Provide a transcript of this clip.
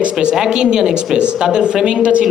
Express, একই Indian express, তাদের ফ্রেমিংটা ছিল।